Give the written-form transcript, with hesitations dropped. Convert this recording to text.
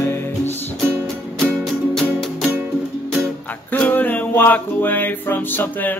I couldn't walk away from something.